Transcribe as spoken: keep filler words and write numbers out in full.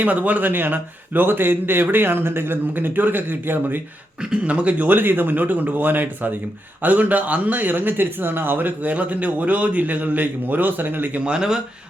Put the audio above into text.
അതുപോലെ തന്നെയാണ്. ലോകത്തെ എന്ത് എവിടെയാണെന്നുണ്ടെങ്കിലും നമുക്ക് നെറ്റ്വർക്കൊക്കെ കിട്ടിയാൽ മതി, നമുക്ക് ജോലി ചെയ്ത് മുന്നോട്ട് കൊണ്ടുപോകാനായിട്ട് സാധിക്കും. അതുകൊണ്ട് അന്ന് ഇറങ്ങിത്തിരിച്ചതാണ് അവർ കേരളത്തിന്റെ ഓരോ ജില്ലകളിലേക്കും ഓരോ സ്ഥലങ്ങളിലേക്കും. മാനവ്.